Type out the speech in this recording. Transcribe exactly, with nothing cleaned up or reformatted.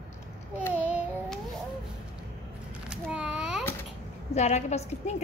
Black. Zaara के पास कितनी।